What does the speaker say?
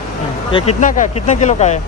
ये कितना का, कितने किलो का है?